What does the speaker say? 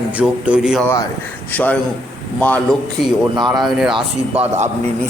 যোগ তৈরি হওয়ায় স্বয়ং মা লক্ষ্মী ও নারায়ণের আশীর্বাদ আপনি।